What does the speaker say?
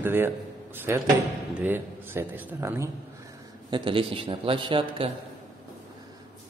Две с этой, две с этой стороны. Это лестничная площадка.